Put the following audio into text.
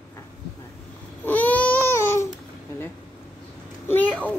อ่ะมา ไปเลย ไม่เอา